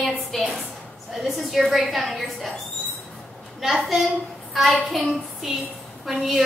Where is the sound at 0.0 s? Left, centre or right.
Centre.